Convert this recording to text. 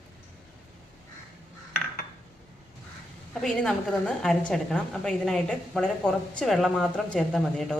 അപ്പോൾ ഇനി നമുക്കിതൊന്ന് അരച്ചെടുക്കണം. അപ്പോൾ ഇതിനായിട്ട് വളരെ കുറച്ച് വെള്ളം മാത്രം ചേർത്താൽ മതി കേട്ടോ.